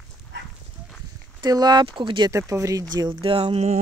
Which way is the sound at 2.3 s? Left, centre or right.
Right.